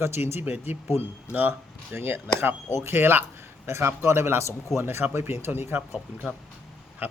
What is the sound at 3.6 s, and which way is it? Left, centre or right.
Speech, right.